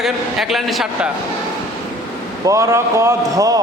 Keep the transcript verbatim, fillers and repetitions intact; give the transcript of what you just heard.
এক লাইনে সাতটা। প র ক ধ।